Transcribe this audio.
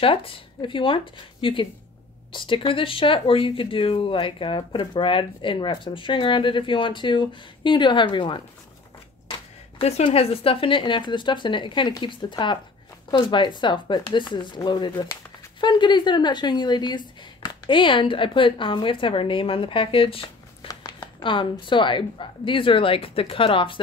Shut if you want. You could sticker this shut, or you could do like put a brad and wrap some string around it if you want to. You can do it however you want. This one has the stuff in it, and after the stuff's in it, it kind of keeps the top closed by itself, but this is loaded with fun goodies that I'm not showing you ladies. And I put, we have to have our name on the package. So these are like the cutoffs.